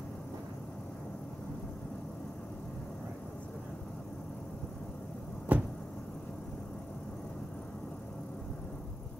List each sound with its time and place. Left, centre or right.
5.5 s vehicle: right